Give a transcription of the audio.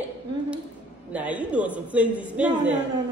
Mm-hmm. Nah, you doing some flimsy spins there.